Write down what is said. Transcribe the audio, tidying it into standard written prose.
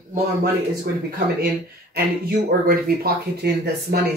More money is going to be coming in, and you are going to be pocketing this money.